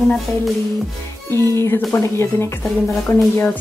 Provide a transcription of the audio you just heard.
Una peli y se supone que yo tenía que estar viéndola con ellos.